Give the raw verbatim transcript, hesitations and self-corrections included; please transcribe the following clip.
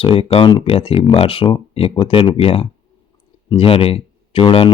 એકાવન રૂપિયાથી બારસો એકોતેર રૂપિયા. જ્યારે ચોળાનો.